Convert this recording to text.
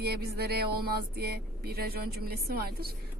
Diye bizde R olmaz diye bir racon cümlesi vardır.